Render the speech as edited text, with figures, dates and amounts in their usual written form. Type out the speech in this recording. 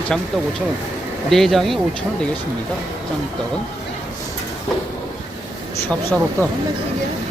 장떡 5,000원, 내장이 5,000원 되겠습니다. 장떡은 찹쌀호떡.